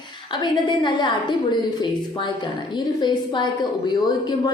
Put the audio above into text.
അപ്പോൾ ഇന്നത്തെ നല്ല അടിപൊളി ഒരു ഫേസ് പാക്കാണ്. ഈ ഒരു ഫേസ് പാക്ക് ഉപയോഗിക്കുമ്പോൾ